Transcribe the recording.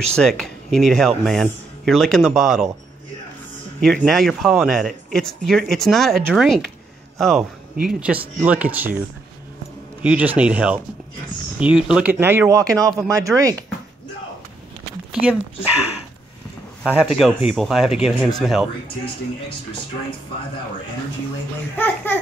You're sick. You need help, man. You're licking the bottle. Now you're pawing at it. It's not a drink. Oh, you just look at you. You just need help. You look at now you're walking off of my drink. No. Give. I have to go, people. I have to give him some help. Great tasting, extra strength, 5-hour energy lately.